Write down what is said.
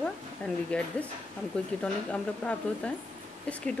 And we get this, हमको ketonic अम्ल प्राप्त होता है। इस कीटो।